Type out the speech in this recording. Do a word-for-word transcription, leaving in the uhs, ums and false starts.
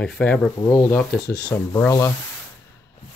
My fabric rolled up. This is Sunbrella.